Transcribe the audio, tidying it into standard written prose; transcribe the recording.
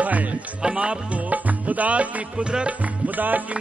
है। हम आपको खुदा की कुदरत, खुदा की।